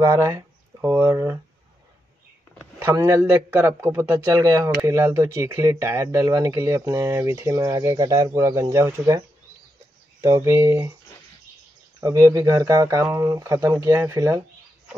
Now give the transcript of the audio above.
आ रहा है और थंबनेल देखकर आपको पता चल गया होगा। फिलहाल तो चीखली टायर डलवाने के लिए अपने V3 में आगे का टायर पूरा गंजा हो चुका है। तो अभी अभी घर का काम ख़त्म किया है फ़िलहाल।